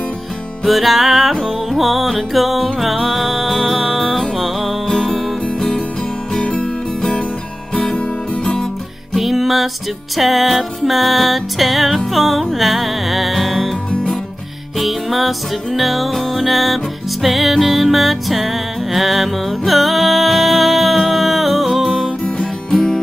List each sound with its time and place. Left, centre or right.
0.7 s music: centre
4.8 s music: centre
6.3 s music: left
7.0 s music: centre
9.1 s music: centre
14.8 s music: centre